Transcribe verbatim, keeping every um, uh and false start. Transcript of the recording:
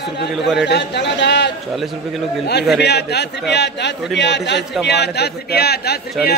रुपये किलो का रेट है, चालीस रुपये किलो गिलकी का रेट है, देख सकते हैं आप। थोड़ी मोटी साइज का माल है, देख सकते हैं आप। चालीस।